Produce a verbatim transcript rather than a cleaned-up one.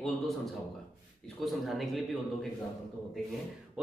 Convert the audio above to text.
Although समझाऊंगा। इसको समझाने के लिए भी ऑल्दो के एग्जाम्पल तो होते ही हैं।